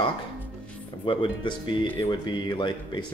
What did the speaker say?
What would this be? It would be like basically.